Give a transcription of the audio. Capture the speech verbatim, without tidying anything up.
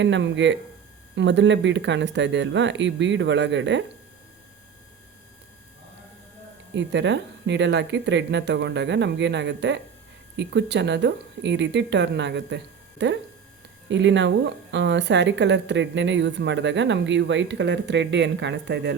ನಮಗೆ ಮೊದಲನೇ ಬೀಡ್ ಕಾಣಿಸ್ತಾ ಇದೆ ಅಲ್ವಾ, ಈ ಬೀಡ್ ಒಳಗಡೆ ಈ ಥರ ನೀಡಲ್ ಹಾಕಿ ಥ್ರೆಡ್ನ ತಗೊಂಡಾಗ ನಮಗೇನಾಗುತ್ತೆ, ಈ ಕುಚ್ಚು ಅನ್ನೋದು ಈ ರೀತಿ ಟರ್ನ್ ಆಗುತ್ತೆ. ಮತ್ತು ಇಲ್ಲಿ ನಾವು ಸ್ಯಾರಿ ಕಲರ್ ಥ್ರೆಡ್ನೇ ಯೂಸ್ ಮಾಡಿದಾಗ ನಮಗೆ ಈ white colour thread ಏನು ಕಾಣಿಸ್ತಾ ಇದೆ.